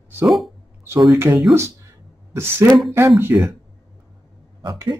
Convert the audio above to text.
So we can use the same M here. Okay.